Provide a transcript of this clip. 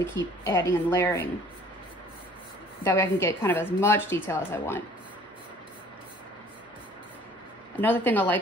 Keep adding and layering. That way I can get kind of as much detail as I want. Another thing I like